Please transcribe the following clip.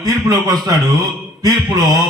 తీర్పులోకి వస్తాడు. తీర్పులో.